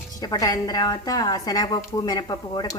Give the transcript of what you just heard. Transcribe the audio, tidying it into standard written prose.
చిటపట అయిన తర్వాత శనగపప్పు మినపప్పు కూడా.